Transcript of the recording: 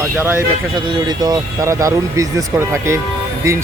যারা এই ব্যবসার সাথে জড়িত তারা দারুণ বিজনেস করে থাকে। দিন।